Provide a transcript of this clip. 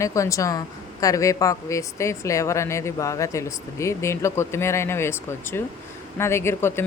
కొంచెం కరివేపాకు వేస్తే ఫ్లేవర్ అనేది బాగా తెలుస్తుంది. దీంట్లో కొత్తిమీర అయినా వేసుకోవచ్చు. నా దగ్గర కొత్తిమీర.